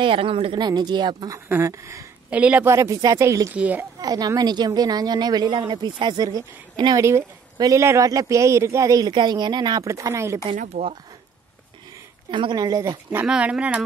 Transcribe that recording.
இறங்க முடியுக்குன்னா என்ன செய்யாப்போம்? வெளியில் போகிற பிசாசை இழுக்கிய அது நம்ம என்ன செய்ய முடியும்? நான் சொன்னேன், வெளியில் அங்கே பிசாசு இருக்குது, என்ன வடிவு, வெளியில் ரோட்டில் பேய் இருக்குது, அதை இழுக்காதீங்கன்னா நான் அப்படித்தான் நான் இழுப்பேன்னா போ, நமக்கு நல்லது. நம்ம வேணும்னா நம்ம.